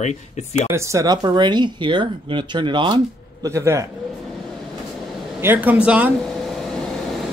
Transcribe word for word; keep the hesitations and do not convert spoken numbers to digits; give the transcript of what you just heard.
It's the it's set up already here. We're gonna turn it on. Look at that. Air comes on.